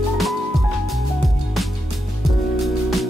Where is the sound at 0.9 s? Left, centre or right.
Centre.